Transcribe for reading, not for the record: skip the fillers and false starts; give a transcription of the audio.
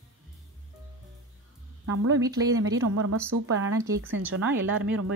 நம்மளும் வீட்டிலேயே இதேமாரி ரொம்ப ரொம்ப சூப்பரான கேக் செஞ்சோன்னா எல்லாருமே ரொம்ப